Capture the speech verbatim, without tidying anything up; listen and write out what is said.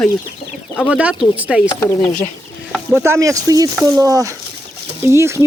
А вода тут, з тієї сторони вже. Бо там як стоїть коло їхньої.